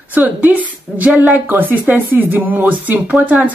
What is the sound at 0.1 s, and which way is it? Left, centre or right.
A woman's voice, right.